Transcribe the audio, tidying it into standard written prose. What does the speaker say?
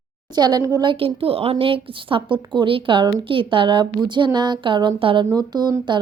চ্যানেলগুলো কিন্তু অনেক সাপোর্ট করি, কারণ কি তারা বুঝে না, কারণ তারা নতুন, তারা।